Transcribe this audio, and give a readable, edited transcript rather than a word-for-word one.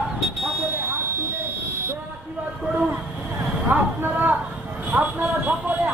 সকলে হাত তুলে দোয়া আশীর্বাদ করুন। আপনারা সকলে।